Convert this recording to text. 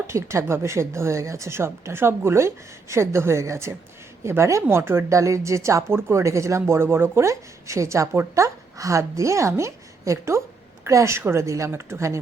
ঠিকঠাকভাবে সেদ্ধ হয়ে গেছে, সবগুলোই সেদ্ধ হয়ে গেছে। এবারে মটর ডালের যে চাপড় করে রেখেছিলাম বড় বড় করে, সেই চাপড়টা হাত দিয়ে আমি একটু ক্র্যাশ করে দিলাম একটুখানি।